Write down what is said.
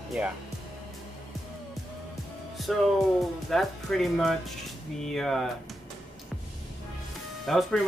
Yeah. So that's pretty much the that was pretty